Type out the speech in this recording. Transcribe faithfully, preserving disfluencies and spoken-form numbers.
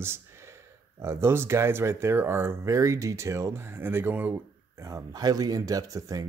Uh, those guides right there are very detailed, and they go um, highly in depth to things.